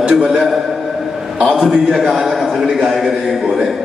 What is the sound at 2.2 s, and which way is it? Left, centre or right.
A man's voice, centre.